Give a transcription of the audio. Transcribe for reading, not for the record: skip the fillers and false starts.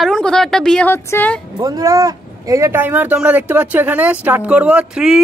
দারুণ, কোথাও একটা বিয়ে হচ্ছে। বন্ধুরা এই যে টাইমার তোমরা দেখতে পাচ্ছ, এখানে স্টার্ট করব। 3।